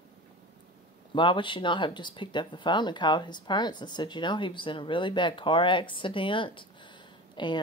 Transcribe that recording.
Why would she not have just picked up the phone and called his parents and said, you know, he was in a really bad car accident and